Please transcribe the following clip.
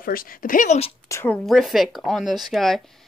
First, the paint looks terrific on this guy.